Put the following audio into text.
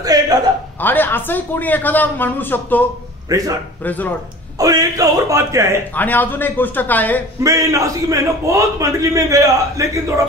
है एक आधा। आणि असंही कोणी एखादा म्हणू शकतो. Praise the Lord. Praise Lord. और एक और बात क्या है? आणि अजून एक गोष्ट काय आहे? मैं नासिक में ना बहुत मंडली में गया, लेकिन थोड़ा।